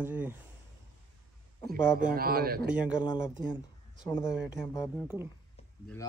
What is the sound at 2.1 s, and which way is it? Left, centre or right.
Speech, right.